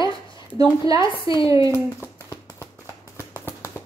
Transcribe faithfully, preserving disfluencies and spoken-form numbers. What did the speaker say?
Donc là, c'est...